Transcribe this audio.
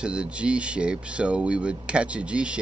To the G shape, so we would catch a G shape.